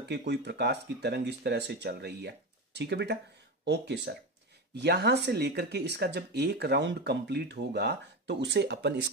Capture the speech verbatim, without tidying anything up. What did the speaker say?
के कोई प्रकाश की तरंग इस तरह से चल रही है, ठीक है बेटा, ओके सर। यहां से लेकर के इसका जब एक राउंड कंप्लीट होगा तो उसे अपन इस।